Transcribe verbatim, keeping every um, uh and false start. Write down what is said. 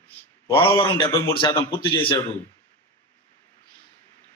పోలవరం డెబ్బై మూడు శాతం పూర్తి చేశాడు.